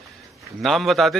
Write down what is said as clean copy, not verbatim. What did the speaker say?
नाम बता दें।